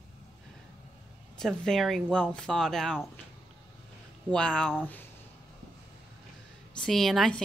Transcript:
It's a very well thought out. Wow. See, and I think